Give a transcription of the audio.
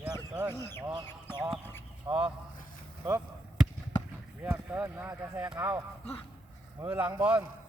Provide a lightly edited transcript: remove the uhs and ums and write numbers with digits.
ยี่ยมเติ้ลต่อต่อต่อ ปึ๊บ เยี่ยมเติ้ลน่าจะแหกเอา มือหลังบอล